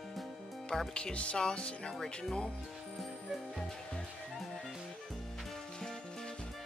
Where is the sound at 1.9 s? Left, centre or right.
Centre.